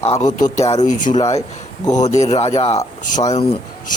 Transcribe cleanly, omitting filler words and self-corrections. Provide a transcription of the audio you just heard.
আগত 13ই জুলাই গ্রহদের রাজা স্বয়ং।